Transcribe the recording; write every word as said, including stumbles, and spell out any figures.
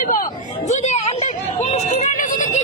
যদি আমরা কোন স্টুডেন্টে যদি।